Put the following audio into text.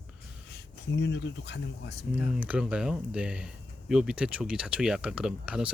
복륜으로도 가는 것 같습니다. 그런가요? 네. 요 밑에 촉이 자촉이 약간 그런 가능성.